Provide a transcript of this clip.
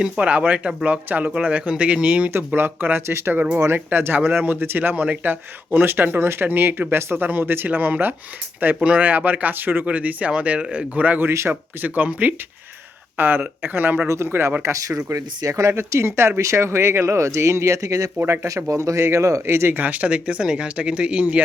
দিন পর আবার একটা ব্লগ চালু করলাম। এখন থেকে নিয়মিত ব্লগ করার চেষ্টা করব। অনেকটা ঝামেলার মধ্যে ছিলাম, অনেকটা অনুষ্ঠান টনুষ্ঠান নিয়ে একটু ব্যস্ততার মধ্যে ছিলাম আমরা, তাই পুনরায় আবার কাজ শুরু করে দিয়েছি। আমাদের ঘোরাঘুরি সব কিছু কমপ্লিট, আর এখন আমরা নতুন করে আবার কাজ শুরু করে দিচ্ছি। এখন একটা চিন্তার বিষয় হয়ে গেল যে ইন্ডিয়া থেকে যে প্রোডাক্ট আসা বন্ধ হয়ে গেল। এই যে ঘাসটা দেখতেছেন, এই ঘাসটা কিন্তু ইন্ডিয়া।